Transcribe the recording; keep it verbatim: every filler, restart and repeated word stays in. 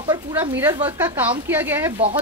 पर पूरा mirror work का काम किया गया है, बहुत।